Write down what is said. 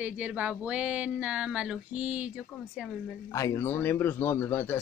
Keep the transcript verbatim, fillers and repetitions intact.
Yerbabuena, Malojillo, ¿cómo se llama el malojillo? Ah, eu não lembro os nomes, mas.